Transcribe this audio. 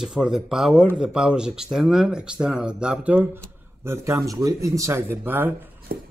For the power is external adapter that comes with inside the bar.